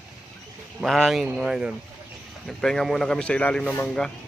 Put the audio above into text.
Mahangin mga idol. Nagpahinga muna kami sa ilalim ng mangga.